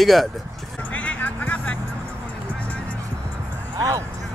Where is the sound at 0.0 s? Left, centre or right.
Centre.